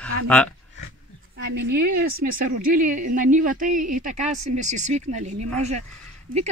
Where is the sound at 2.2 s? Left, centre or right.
Right.